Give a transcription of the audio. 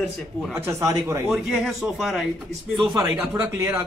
से पूरा। अच्छा, सारे को राइड। और ये है सोफा राइड, इसमें सोफा राइड आप थोड़ा क्लियर।